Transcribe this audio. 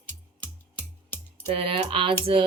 तर आज.